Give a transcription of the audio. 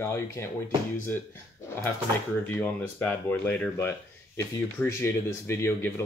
Value, can't wait to use it. I'll have to make a review on this bad boy later, but if you appreciated this video, give it a